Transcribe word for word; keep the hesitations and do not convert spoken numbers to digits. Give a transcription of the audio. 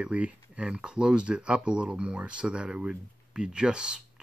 And closed it up a little more so that it would be just